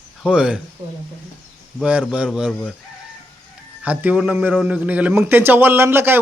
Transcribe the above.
होय. कोल्हापूर. बर बर बर बर. हत्तीवरनं मिरवणूक निघाली. मग त्यांच्या वडिलांना काय?